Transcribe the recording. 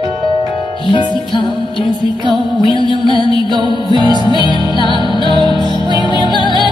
Easy come, easy go, will you let me go? Bismillah, no, we will not let.